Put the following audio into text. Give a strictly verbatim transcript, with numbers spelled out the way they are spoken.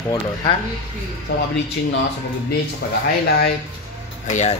Color, ha? Sa mga bleaching, no? Sa pag-bleach, sa pag-highlight. Ayan.